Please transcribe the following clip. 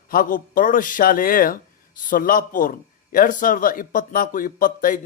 ಹಾಗೂ ಪ್ರೌಢಶಾಲೆಯ ಸೊಲ್ಲಾಪುರ್ 2024-25.